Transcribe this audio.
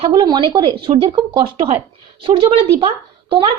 কথাগুলো মনে করে সূর্যের খুব কষ্ট হয়। সূর্য বলে, দীপা, তোমার